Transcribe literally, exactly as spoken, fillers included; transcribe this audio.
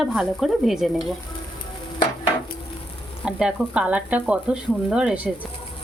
ভালো করে ভেজে নেব। আর দেখো কালারটা কত সুন্দর এসেছে।